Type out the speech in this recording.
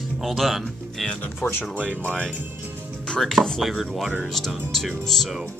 All done, and unfortunately my Prick flavored water is done too, so.